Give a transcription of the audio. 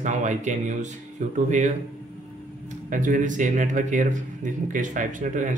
Now I can use YouTube here. As you can see, same network here, this Mukesh 5G network, and.